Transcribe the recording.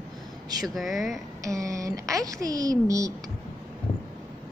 sugar, and I actually made.